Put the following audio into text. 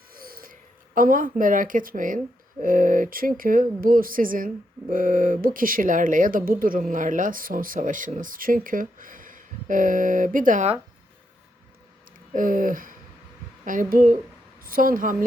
Ama merak etmeyin. Çünkü bu sizin bu kişilerle ya da bu durumlarla son savaşınız. Çünkü bir daha yani bu son hamle.